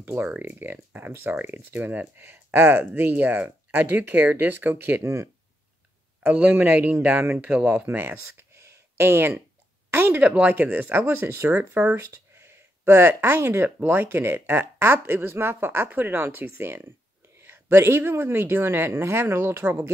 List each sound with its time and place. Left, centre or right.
0.0 s speech: right
6.2 s speech: centre
11.5 s speech: centre
12.1 s a sound: right
13.8 s speech: right